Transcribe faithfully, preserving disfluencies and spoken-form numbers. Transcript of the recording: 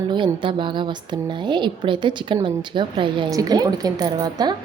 ఎంత బాగా వస్తున్నాయి. ఇప్పుడైతే చికెన్ మంచిగా ఫ్రై అయింది. చికెన్ ఉడికిన తర్వాత.